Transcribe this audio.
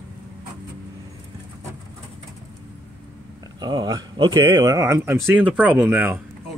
Oh, okay. Well, I'm seeing the problem now. Oh,